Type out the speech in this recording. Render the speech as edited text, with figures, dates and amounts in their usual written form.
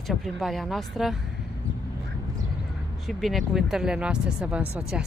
Plimbarea noastră și binecuvântările noastre să vă însoțească.